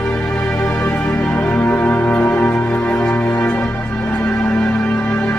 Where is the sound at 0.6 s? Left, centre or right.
Left.